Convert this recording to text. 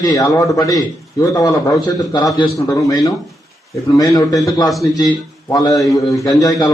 అలవాటు పడి యువత వాళ్ళ భవిష్యత్తును ఖరాబ్ చేసుకుంటారు. ఇప్పుడు main 10th class నుంచి వాళ్ళ గంజాయికి.